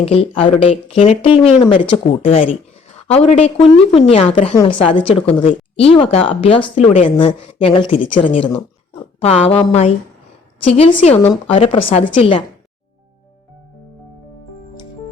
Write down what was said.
അവരുടെ കിണറ്റിൽ വീണ് മരിച്ച കൂട്ടുകാരി. അവരുടെ കുഞ്ഞു കുഞ്ഞു ആഗ്രഹങ്ങൾ സാധിച്ചെടുക്കുന്നത് ഈ വക അഭ്യാസത്തിലൂടെയെന്ന് ഞങ്ങൾ തിരിച്ചറിഞ്ഞിരുന്നു. പാവ അമ്മായി, ചികിത്സയൊന്നും അവരെ പ്രസാദിച്ചില്ല.